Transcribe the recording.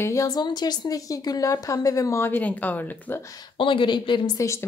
Yazmamın içerisindeki güller pembe ve mavi renk ağırlıklı. Ona göre iplerimi seçtim.